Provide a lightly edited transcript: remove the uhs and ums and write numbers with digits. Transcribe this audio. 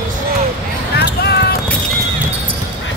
Stop ball.